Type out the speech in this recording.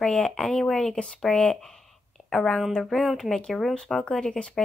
Spray it anywhere. You can spray it around the room to make your room smell good. You can spray